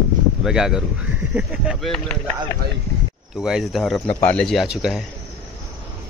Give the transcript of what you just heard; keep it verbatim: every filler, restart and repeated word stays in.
मैं क्या करूँ? अबे मेरा लाल भाई। तो गाइस इधर अपना पार्ले जी आ चुका है।